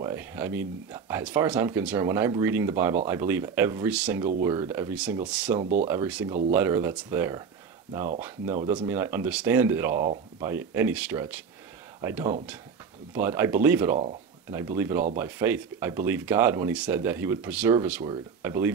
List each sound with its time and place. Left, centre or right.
0.0 s speech: centre
5.6 s speech: right
5.9 s speech: centre
8.6 s speech: centre